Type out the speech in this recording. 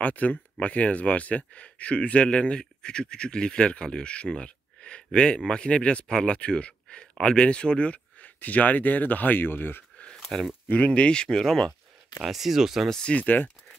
Atın, makineniz varsa şu üzerlerinde küçük küçük lifler kalıyor şunlar. Ve makine biraz parlatıyor. Albenisi oluyor. Ticari değeri daha iyi oluyor. Yani ürün değişmiyor ama yani siz olsanız siz de